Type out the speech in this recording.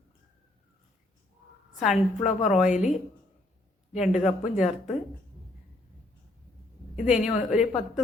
sunflower oil 2 കപ്പും ചേർത്ത് ഇതിനി ഒരു 10